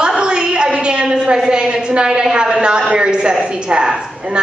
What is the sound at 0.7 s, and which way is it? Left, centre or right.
A woman's voice, right.